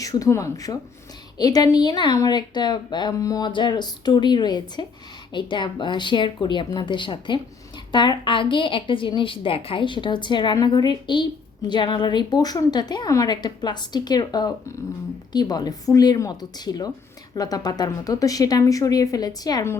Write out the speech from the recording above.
শুধু মাংস। এটা নিয়ে না আমার একটা মজার স্টোরি রয়েছে, এটা শেয়ার করি আপনাদের সাথে। তার আগে একটা জিনিস দেখাই, সেটা হচ্ছে রান্নাঘরের এই জানালার এই পোর্শনটাতে আমার একটা প্লাস্টিকের কি বলে ফুলের মতো ছিল, লতা পাতার মতো, তো সেটা আমি সরিয়ে ফেলেছি। আর